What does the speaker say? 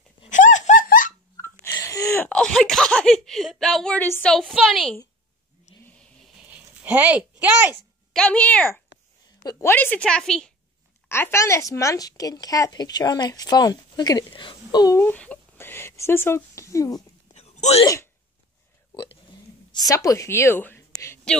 Oh my god, that word is so funny. Hey, guys, come here. What is it, Taffy? I found this munchkin cat picture on my phone. Look at it. Oh, this is so cute. What's up with you?